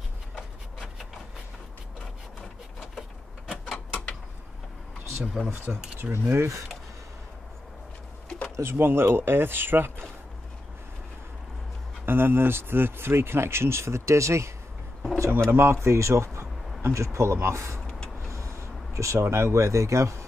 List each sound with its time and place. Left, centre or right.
2.8 s a sound: centre
3.7 s mechanisms: left
5.7 s speech: right
6.1 s speech: right
8.5 s speech: right
12.1 s speech: right
18.3 s a sound: right
19.2 s speech: right